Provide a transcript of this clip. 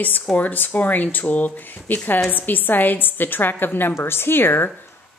Scored scoring tool because besides the track of numbers here,